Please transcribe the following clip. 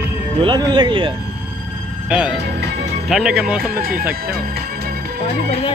झूला झूलने के लिए ठंड के मौसम में पी सकते हो। पानी।